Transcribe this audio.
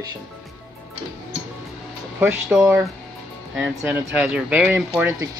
The push door, hand sanitizer, very important to